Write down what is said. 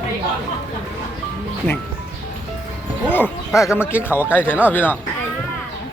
นี่ โอ้พากันมากินข้าวไก่เถอะเนาะพี่น้อง